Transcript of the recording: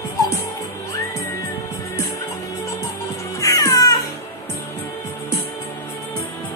(no speech)